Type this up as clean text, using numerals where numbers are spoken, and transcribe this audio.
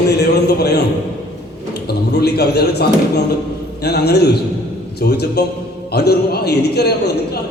ഇലയോടെന്തോ പറയണം. അപ്പം നമ്മുടെ ഉള്ളിൽ കവിതയുടെ സാധനം ഞാൻ അങ്ങനെ ചോദിച്ചപ്പം അവന്റെ ഒരു എനിക്കറിയാൻ പാടില്ല, നിങ്ങൾക്ക്.